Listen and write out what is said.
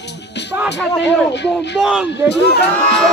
¡Bájatelo, bombón!